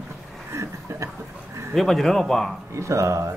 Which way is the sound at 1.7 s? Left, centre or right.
Centre.